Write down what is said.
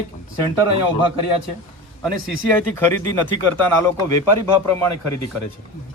Centre અહીંયા ઊભા કર્યા છે અને સીસીઆઈથી ખરીદી નથી કરતા અને આ લોકો વેપારી ભાવ પ્રમાણે ખરીદી કરે છે.